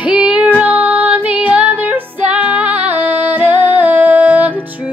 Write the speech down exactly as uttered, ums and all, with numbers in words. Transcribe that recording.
Here on the other side of the truth.